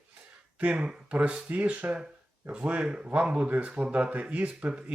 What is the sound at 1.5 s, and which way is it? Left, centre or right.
Speech, right.